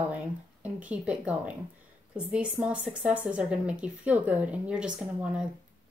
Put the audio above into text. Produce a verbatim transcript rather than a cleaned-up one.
Going and keep it going, 'cause these small successes are gonna make you feel good, and you're just gonna wanna